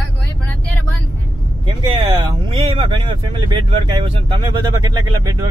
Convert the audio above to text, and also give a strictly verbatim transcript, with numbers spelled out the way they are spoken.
હોય પણ અત્યારે બંધ છે. કેમ કે હું એમાં ઘણી વાર ફેમિલી બેટ દ્વારકા આવ્યો છું. તમે બધા કેટલા કેટલા બેટ દ્વારકા?